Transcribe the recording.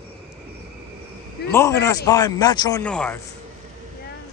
Moving us by Metro North. Yeah.